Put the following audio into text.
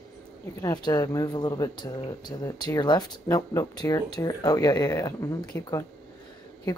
You're gonna have to move a little bit to your left. Nope, nope, to your. Oh yeah. Mm-hmm. Keep going. Keep.